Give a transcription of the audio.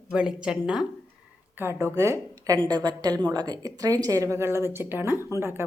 വെളിച്ചെണ്ണ, കടുക്, 2 വറ്റൽമുളക്, ഇത്രയും ചേരുവകൾ വെച്ചിട്ടാണ് ഉണ്ടാക്കാൻ.